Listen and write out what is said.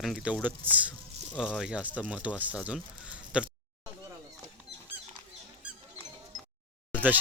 कारण की तेवढंच हे असतं, महत्त्व असतं अजून. तर जसे.